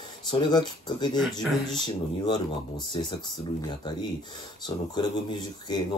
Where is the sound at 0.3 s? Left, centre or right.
Centre.